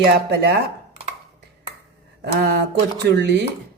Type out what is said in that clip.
കരിയാപ്പല, കൊച്ചുള്ളി.